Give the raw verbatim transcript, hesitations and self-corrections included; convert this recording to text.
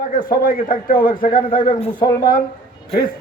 সবাইকে থাকতে হবে। সেখানে থাকবে মুসলমান, খ্রিস্টান।